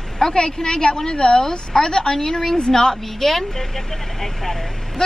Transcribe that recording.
Okay, can I get one of those? Are the onion rings not vegan? They're dipped in an egg batter.